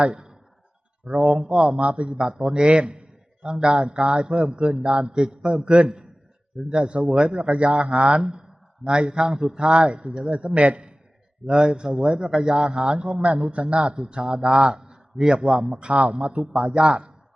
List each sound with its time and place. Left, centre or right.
0.0 s a man's voice: right
2.1 s a man's voice: right
8.2 s a man's voice: right
13.7 s a man's voice: right
15.9 s a man's voice: right
16.1 s a man's voice: right